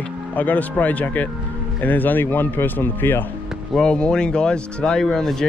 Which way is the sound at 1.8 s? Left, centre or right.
Left.